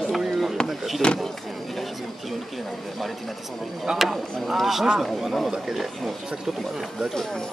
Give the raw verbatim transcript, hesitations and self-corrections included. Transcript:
そういうなんか綺麗な、絵が非常に綺麗なので、まあ、レティナディスプレイ。あの方はナノだけでもう先取ってもらって大丈夫です。